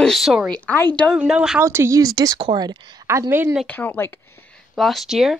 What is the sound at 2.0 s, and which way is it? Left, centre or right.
Speech, right.